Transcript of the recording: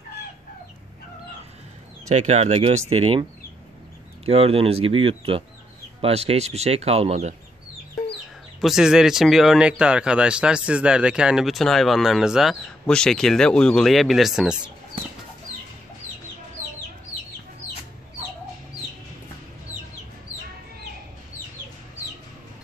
Tekrar da göstereyim. Gördüğünüz gibi yuttu. Başka hiçbir şey kalmadı. Bu sizler için bir örnekti arkadaşlar. Sizler de kendi bütün hayvanlarınıza bu şekilde uygulayabilirsiniz.